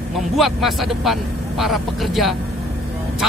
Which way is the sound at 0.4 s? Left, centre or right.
Centre.